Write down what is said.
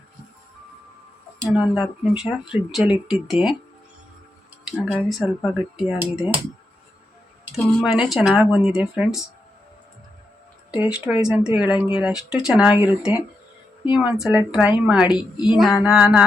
ನಾನೊಂದು 10 ನಿಮಿಷ ಫ್ರಿಜ್ಜಲ್ಲಿ ಇಟ್ಟಿದ್ದೆ, ಹಾಗಾಗಿ ಸ್ವಲ್ಪ ಗಟ್ಟಿಯಾಗಿದೆ. ತುಂಬಾ ಚೆನ್ನಾಗಿ ಬಂದಿದೆ friends. Taste wise ಅಂತೂ ಹೇಳೋಂಗಿಲ್ಲ, ಅಷ್ಟು ಚೆನ್ನಾಗಿರುತ್ತೆ. ನೀವು ಒಂದ್ಸಲ ಟ್ರೈ ಮಾಡಿ. ಈ ನಾನು.